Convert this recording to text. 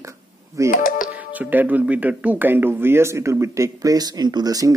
wear. So that will be the two kind of wears it will be take place into the single.